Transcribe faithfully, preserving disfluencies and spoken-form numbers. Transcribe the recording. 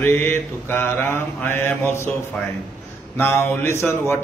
Tukaram, I am also fine. Now listen what.